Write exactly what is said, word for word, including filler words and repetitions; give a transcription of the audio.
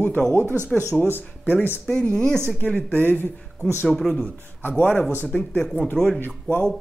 A outras pessoas pela experiência que ele teve com o seu produto. Agora você tem que ter controle de qual